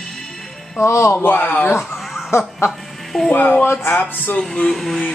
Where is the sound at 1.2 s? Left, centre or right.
Left.